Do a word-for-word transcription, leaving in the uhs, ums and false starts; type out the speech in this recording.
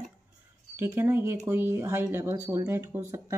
ठीक है ना। ये कोई high level soulmate हो सकता है।